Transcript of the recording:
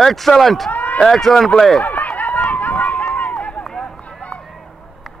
Excellent, excellent play.